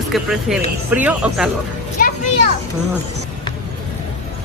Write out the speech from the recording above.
¿Qué prefieren? ¿Frío o calor? ¡Ya frío!